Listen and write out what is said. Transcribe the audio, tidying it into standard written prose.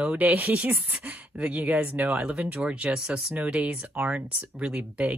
Days. That you guys know I live in Georgia, so snow days aren't really big.